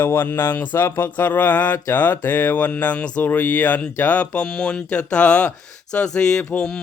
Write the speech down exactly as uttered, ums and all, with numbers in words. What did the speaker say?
วนังสัพพคราจาเทวนังสุริยันจาปมุญจทาสสีภุม